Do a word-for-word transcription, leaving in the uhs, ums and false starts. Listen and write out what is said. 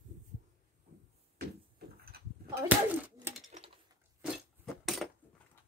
I don't.